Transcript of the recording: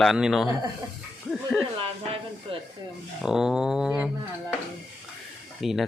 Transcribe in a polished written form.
หลานนี่เนาะ เมื่อหลานชายเพิ่นเปิดเทอม โอ้ เรียนมหาลัย นี่นะ